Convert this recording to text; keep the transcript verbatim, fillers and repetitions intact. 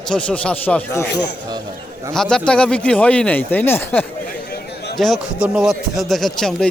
ছয়শো, সাতশো, আটশো, হাজার টাকা বিক্রি হয়ই নাই, তাই না? যাই হোক, ধন্যবাদ। দেখাচ্ছি আমরা।